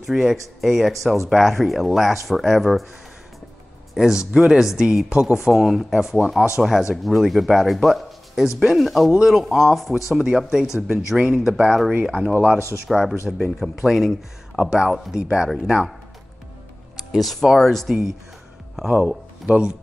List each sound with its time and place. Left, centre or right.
0.0 s speech: centre
3.9 s speech: centre
12.1 s speech: centre
12.8 s speech: centre
15.1 s speech: centre
16.9 s speech: centre
18.8 s speech: centre